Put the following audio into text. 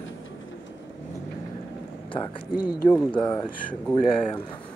Так, и идем дальше, гуляем.